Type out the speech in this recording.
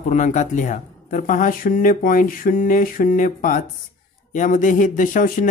पूर्णांकात लिहा. तर पहा, 0.005 यामध्ये हे दशांश चिन्ह.